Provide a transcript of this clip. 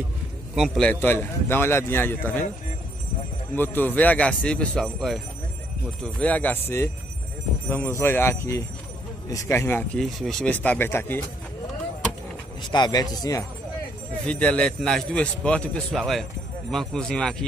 Completo, olha. Dá uma olhadinha aí, tá vendo? Motor VHC, pessoal, olha. Motor VHC. Vamos olhar aqui esse carrinho aqui. Deixa eu ver se está aberto aqui. Está aberto sim, ó. Vidro elétrico nas duas portas, pessoal, olha. Bancozinho aqui.